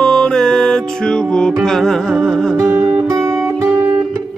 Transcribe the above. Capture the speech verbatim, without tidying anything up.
보내주고파.